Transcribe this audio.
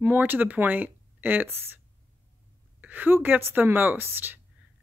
More to the point, it's who gets the most